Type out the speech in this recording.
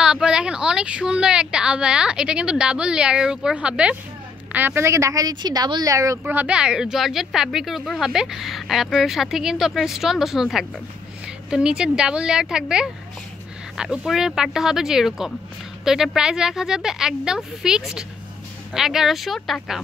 আপনারা দেখেন অনেক সুন্দর একটা আবায়া, এটা কিন্তু ডাবল লেয়ারের উপর হবে। আমি আপনাদেরকে দেখা দিচ্ছি, ডাবল লেয়ারের উপর হবে আর জর্জেট ফ্যাব্রিকের উপর হবে, আর আপনার সাথে কিন্তু আপনার স্টোন বসানো থাকবে। তো নিচে ডাবল লেয়ার থাকবে আর উপরের পার্টটা হবে যে এরকম। তো এটা প্রাইস রাখা যাবে একদম ফিক্সড 1100 টাকা।